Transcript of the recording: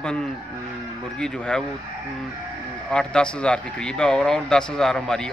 मुर्गी जो है वो 8-10 हज़ार के करीब है और 10,000 हमारी।